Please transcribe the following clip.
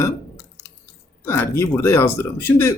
Vergiyi burada yazdıralım. Şimdi